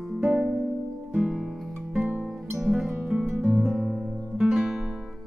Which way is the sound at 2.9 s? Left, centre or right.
Centre.